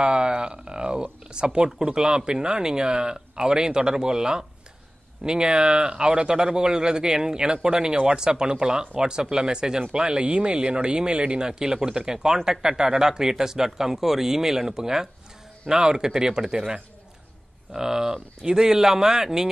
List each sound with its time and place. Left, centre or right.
0.0 s speech: right